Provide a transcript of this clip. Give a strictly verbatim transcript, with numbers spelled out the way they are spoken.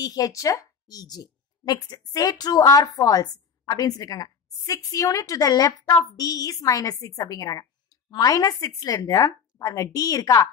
H E J. Next, say true or false அப்படின்னு சொல்லியிருக்காங்க. Six unit to the left of D is minus six அப்படிங்கிறாங்க. Minus சிக்ஸ்ல இருந்து பாருங்க, D இருக்கா?